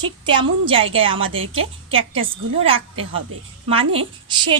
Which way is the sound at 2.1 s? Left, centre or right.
Centre.